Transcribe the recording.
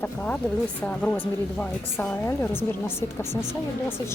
Така, дивлюся, в розмірі 2XL, розмірна сітка в Сінсеї досить.